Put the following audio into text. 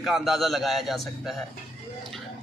का अंदाज़ा लगाया जा सकता है।